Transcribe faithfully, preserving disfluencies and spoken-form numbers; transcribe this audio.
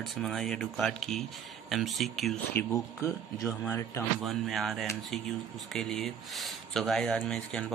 से मंगाई है एडुकार्ट की एमसीक्यूज़ की बुक, जो हमारे टर्म वन में आ रहे हैं एमसीक्यूज़, उसके लिए। सो गाइस, आज मैं इसके।